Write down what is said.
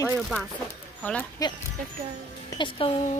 我要白色。好啦，Let's go。 Let's go。